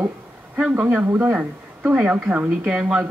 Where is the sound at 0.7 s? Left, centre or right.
Right.